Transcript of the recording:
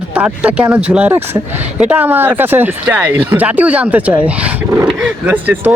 তারটা কেন ঝুলায় রাখছে, এটা আমার কাছে স্টাইল। জাতিও জানতে চায়। জাস্ট।